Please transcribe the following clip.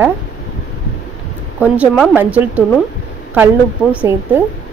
கொஞ்சமாக மஞ்சள் தூளும் கல்லுப்பும் சேர்த்து.